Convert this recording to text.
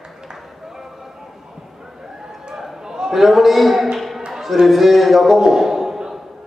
Spiller nummer 9, Sherifi Jakobo.